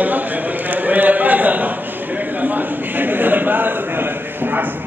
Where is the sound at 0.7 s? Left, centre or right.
Right.